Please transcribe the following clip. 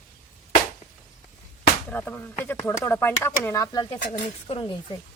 तर आता त्याच्यात थोडं थोडं पाणी टाकून आहे ना आपल्याला ते सगळं मिक्स करून घ्यायचंय.